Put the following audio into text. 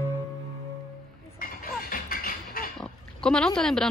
Ó, como eu não tô lembrando